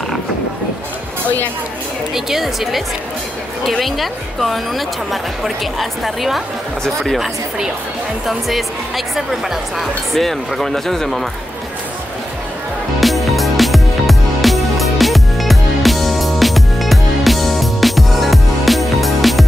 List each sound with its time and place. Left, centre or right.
2.1 s speech: centre
3.8 s speech: centre
7.2 s speech: centre
13.0 s music: centre